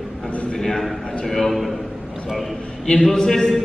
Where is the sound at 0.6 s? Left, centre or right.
Centre.